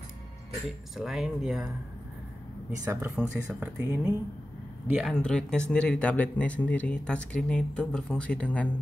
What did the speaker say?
Jadi selain dia bisa berfungsi seperti ini, di Androidnya sendiri, di tabletnya sendiri, touchscreen-nya itu berfungsi dengan